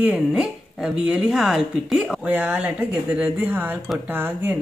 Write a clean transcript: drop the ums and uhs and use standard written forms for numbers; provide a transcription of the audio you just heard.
තියෙන්නේ වියලි හාල් පිටි. ඔයාලට ගෙදරදී හාල් කොටාගෙන.